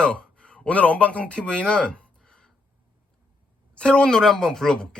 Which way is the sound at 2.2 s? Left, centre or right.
Centre.